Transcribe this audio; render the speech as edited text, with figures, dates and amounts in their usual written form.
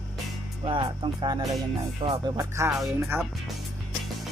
ว่าต้องการอะไรยังไงก็ไปวัดค่าเอาเองนะครับ